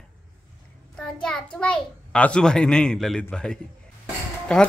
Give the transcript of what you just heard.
तो आंसू भाई। आंसू भाई नहीं, ललित भाई। कहाँ?